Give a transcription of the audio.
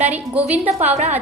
Govind Pawara.